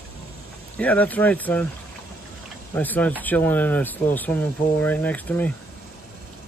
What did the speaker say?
Yeah, that's right, son. My son's chilling in this little swimming pool right next to me.